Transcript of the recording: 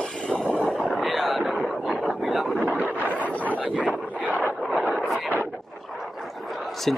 Đây là đường quốc lộ 55 ở dưới xem. Xin.